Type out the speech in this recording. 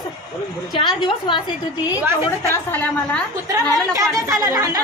4 दिवस वास येत होती, तेवढा त्रास झाला मला. कुत्रा मरून 4 दिवस झाला, लहान.